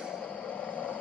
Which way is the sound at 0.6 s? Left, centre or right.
Left.